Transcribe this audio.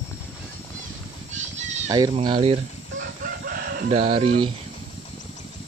Air mengalir dari.